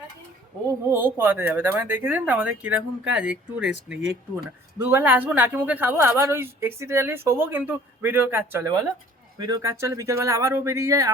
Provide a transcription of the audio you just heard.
ও হো, ও পড়াতে যাবে। তার মানে দেখে দেন তো আমাদের কিরকম কাজ, একটু রেস্ট নেই, একটুও না। দুবেলা আসবো, নাকে মুখে খাবো, আবার ওই এক্সিটে চালিয়ে শোবো, কিন্তু ভিডিওর কাজ চলে, বলো? ভিডিওর কাজ চলে, বিকেলবেলা আবার ও বেরিয়ে যায়।